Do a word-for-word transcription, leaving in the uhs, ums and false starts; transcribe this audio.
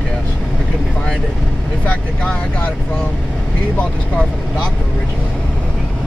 Yes, I couldn't find it. In fact, the guy I got it from, he bought this car from the doctor originally.